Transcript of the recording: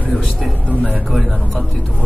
プレーをしてどんな役割なのかっていうところ。